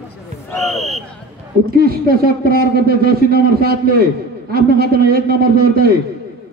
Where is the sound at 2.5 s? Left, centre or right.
Right.